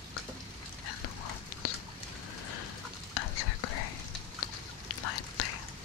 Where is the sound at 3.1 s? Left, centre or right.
Left.